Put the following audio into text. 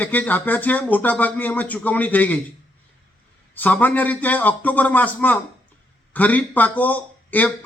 Package આપ્યા છે, મોટાભાગની એમાં ચૂકવણી થઈ ગઈ છે. સામાન્ય રીતે ઓક્ટોબર માસમાં ખરીફ પાકો એ